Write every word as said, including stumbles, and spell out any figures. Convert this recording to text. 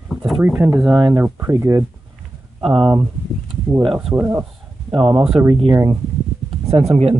It's a three pin design. They're pretty good. Um, what else? What else? Oh, I'm also regearing. Since I'm getting